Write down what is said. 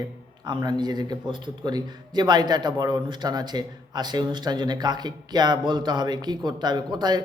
আমরা নিজেদেরকে প্রস্তুত করি যে বাড়িতে একটা বড় অনুষ্ঠান আছে, আর সেই অনুষ্ঠানের জন্যে কাকে কী বলতে হবে, কী করতে হবে, কোথায়।